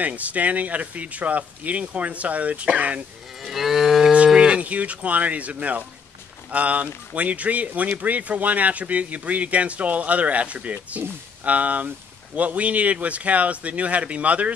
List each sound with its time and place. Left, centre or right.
0.0 s speech: right
3.4 s livestock: centre
4.3 s speech: centre